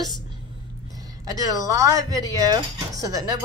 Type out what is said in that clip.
I did a live video so that nobody